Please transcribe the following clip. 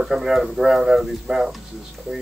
Coming out of the ground out of these mountains is clean.